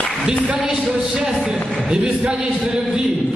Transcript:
Бесконечного счастья и бесконечной любви.